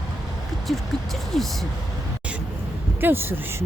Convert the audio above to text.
Gıcır gıcır yesin. Gel sarışın.